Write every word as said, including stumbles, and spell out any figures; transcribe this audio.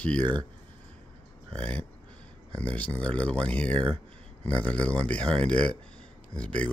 Here, right? And there's another little one here, another little one behind it. There's a big